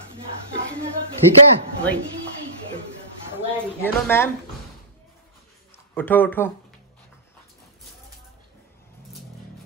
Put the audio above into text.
ठीक है, ये लो मैम, उठो उठो।